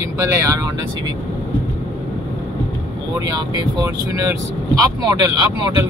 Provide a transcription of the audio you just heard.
Simple है यार Honda civic. और यहाँ पे Fortuners up model.